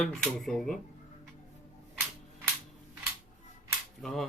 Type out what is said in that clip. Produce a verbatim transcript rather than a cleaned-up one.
Bir soru sordu. Aa.